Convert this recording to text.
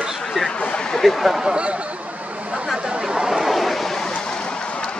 时间。